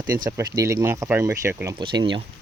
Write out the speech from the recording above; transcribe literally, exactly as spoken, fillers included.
Natin sa first dilig mga ka-farmer, share ko lang po sa inyo.